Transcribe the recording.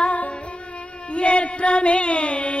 ஏற்றமே.